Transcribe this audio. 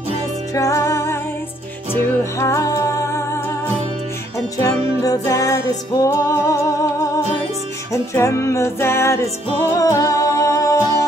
Tries to hide and trembles at his voice, and trembles at his voice.